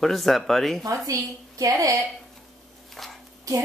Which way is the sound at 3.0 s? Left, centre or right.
Centre.